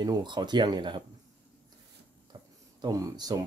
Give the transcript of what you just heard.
นูข้าวเที่ยงนี่แหละครับ กับต้มส้ม